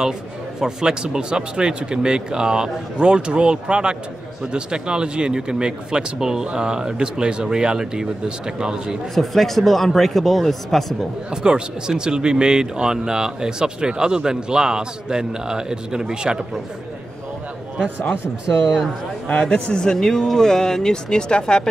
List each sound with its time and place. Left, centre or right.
0.6 s speech: centre
9.1 s speech: centre
11.4 s speech: centre
19.5 s speech: left